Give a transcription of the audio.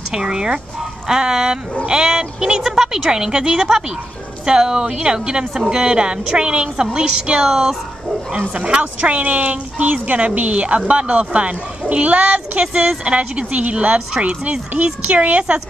Terrier. And he needs some puppy training because he's a puppy. So, you know, get him some good training, some leash skills, and some house training. He's gonna be a bundle of fun. He loves kisses, and as you can see, he loves treats. And he's curious. That's